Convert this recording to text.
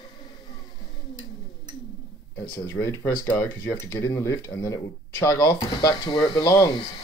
It says ready to press go because you have to get in the lift and then it will chug off back to where it belongs.